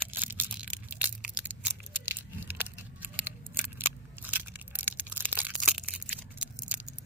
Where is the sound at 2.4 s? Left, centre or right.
Centre.